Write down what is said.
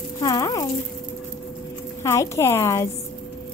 Hi. Hi, Kaz.